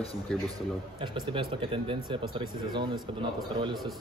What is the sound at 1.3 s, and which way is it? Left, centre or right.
Speech, centre.